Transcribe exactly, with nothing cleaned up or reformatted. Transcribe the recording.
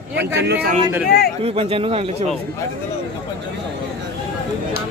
पंच्याण्णव सांगून दिले. तुम्ही पंच्याण्णव सांगले शेवटचे.